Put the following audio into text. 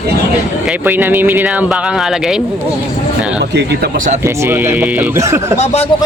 Kayo po'y namimili ng bakang alagain? Makikita pa sa ating Eh, mga magkalugar. Mabago.